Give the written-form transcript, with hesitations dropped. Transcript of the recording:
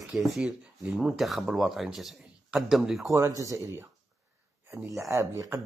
الكثير للمنتخب الوطني الجزائري، قدم للكرة الجزائرية، يعني اللاعب اللي قدم.